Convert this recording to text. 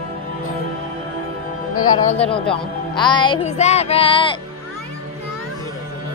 We got our little dog. Hi, who's that, Rhett? I don't know.